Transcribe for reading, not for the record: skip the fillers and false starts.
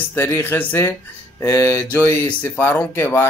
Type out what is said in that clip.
तरीके से जो ये सिफारों के।